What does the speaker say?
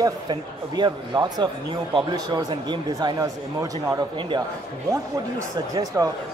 We have lots of new publishers and game designers emerging out of India. What would you suggest a